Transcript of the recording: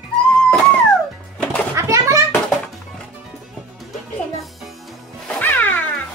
Apriamola! Ah!